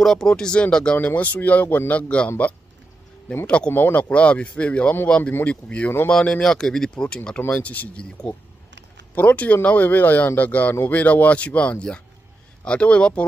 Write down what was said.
Poloti z'endagaano ne mwesuulirayo gwa naggamba ne mutakomawo na kulaba bifo ebyo. Abamu bambi muli ku byeyo n'omala n'emyaka 2 poloti nga tomanyi kikigiriko. Poloti yonna weebeera ya ndagaano obeera wa kibanja, ate weba.